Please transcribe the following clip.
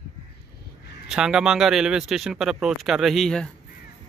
छांगा मांगा railway station पर approach कर रही है।